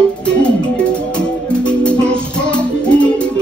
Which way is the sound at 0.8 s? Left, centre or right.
Centre.